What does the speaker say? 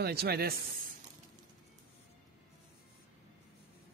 の1枚です。